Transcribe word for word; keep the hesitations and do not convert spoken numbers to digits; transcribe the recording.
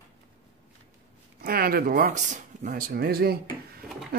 And it locks nice and easy.